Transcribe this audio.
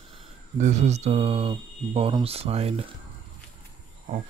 This is the bottom side of